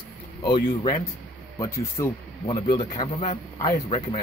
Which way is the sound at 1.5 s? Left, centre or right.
Centre.